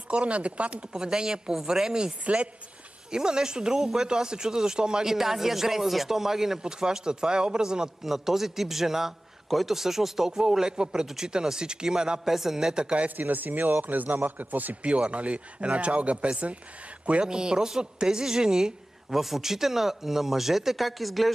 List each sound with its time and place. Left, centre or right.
0.1 s a man's voice: right
0.9 s speech: right
2.2 s a man's voice: right
3.1 s speech: right
5.0 s a man's voice: centre
6.6 s speech: right
8.0 s a man's voice: centre
9.5 s speech: centre
9.8 s a man's voice: centre
10.8 s speech: right
12.3 s a man's voice: centre
13.1 s speech: right
14.8 s a man's voice: right
17.2 s a man's voice: right; by 21.3 s centre